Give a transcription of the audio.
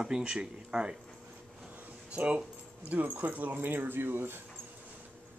Not being shaky. Alright. So, do a quick little mini review of